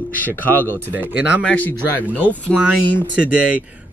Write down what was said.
Chicago today, and I'm actually driving, no flying today.